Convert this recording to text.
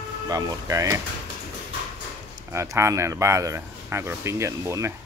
Và một cái than này là 3 rồi này, hai cục tĩnh điện 4 này.